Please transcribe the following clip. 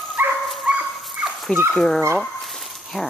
Pretty girl. Here.